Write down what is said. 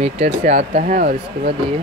Metre से आता है और इसके बाद ये।